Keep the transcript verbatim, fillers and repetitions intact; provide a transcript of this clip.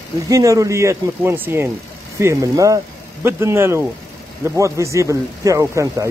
لقينا روليات مكونسيين فيهم الماء، بدلنا له ال boîte fusible تاعو كانت.